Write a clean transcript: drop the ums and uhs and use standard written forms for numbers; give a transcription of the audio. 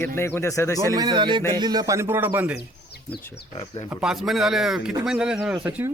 घेत नाही, कोणत्या सदस्याला 2 महिने झाले. विश्वास घेत नाही. गल्लीला पाणी पुरवठा बंद आहे. 5 महिने झाले. किती महिने झाले सचिव?